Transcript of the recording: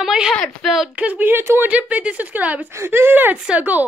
My hat fell because we hit 250 subscribers. Let's go.